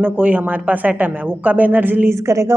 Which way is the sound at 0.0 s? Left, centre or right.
Right.